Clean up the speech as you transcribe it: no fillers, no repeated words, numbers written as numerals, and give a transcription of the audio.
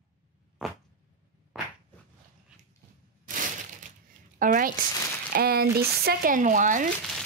Alright, and the second one.